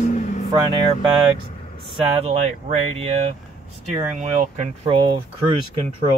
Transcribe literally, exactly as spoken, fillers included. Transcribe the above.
Front airbags, satellite radio, steering wheel controls, cruise control.